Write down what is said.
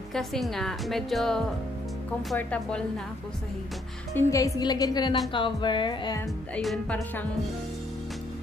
Kasi nga, medyo comfortable na ako sa higa. Yun guys, gilagyan ko na ng cover and ayun, para siyang